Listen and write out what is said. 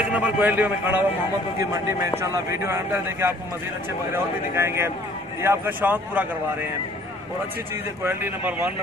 एक number quality में खड़ा हुआ मोहम्मदपुर की मंडी में। इंशाल्लाह वीडियो एंड तक देखिए, आपको मजीद अच्छे बकरे और भी दिखाएंगे। ये आपका शौक पूरा करवा रहे हैं और अच्छी चीज़ है, क्वालिटी नंबर 1 में।